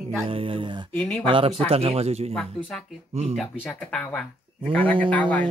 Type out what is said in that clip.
Iya. Malah Ini waktu sakit, rebutan sama cucunya. Waktu sakit tidak bisa ketawa. Sekarang ketawa.